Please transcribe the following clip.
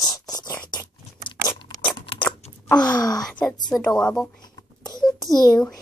Oh, that's adorable. Thank you.